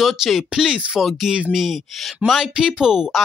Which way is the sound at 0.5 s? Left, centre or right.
Right.